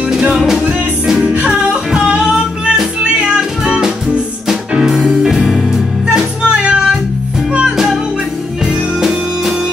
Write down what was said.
Notice how hopelessly I'm lost. That's why I'm following you.